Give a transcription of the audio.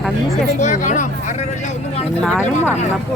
അതിനുശേഷം ഞങ്ങൾ എന്നാലും വന്നപ്പോൾ.